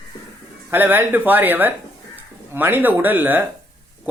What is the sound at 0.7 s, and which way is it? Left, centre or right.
Speech, right.